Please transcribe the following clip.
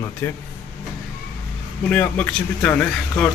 Anlatayım. Bunu yapmak için bir tane